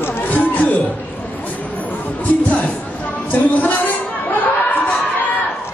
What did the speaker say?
핑크, 틴타임. 자, 그리고 하나는.